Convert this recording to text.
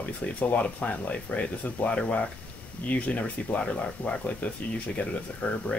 Obviously, it's a lot of plant life, right? This is bladderwrack. You usually never see bladderwrack like this. You usually get it as a herb, right?